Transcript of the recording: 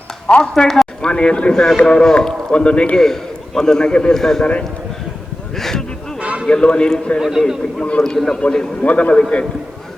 Of side. ಮಾನ್ಯ SP ಸಾಹೇಬ್ರವರು ಒಂದು ನಗೆ ಬೀರ್ತಾ ಇದ್ದಾರೆ. ಗೆಲ್ಲುವ ನಿರೀಕ್ಷೆಯಲ್ಲಿ ಚಿಕ್ಕಮಗಳೂರು ಜಿಲ್ಲಾ ಪೊಲೀಸ್ ಮೊದಲ ವಿಕೆಟ್.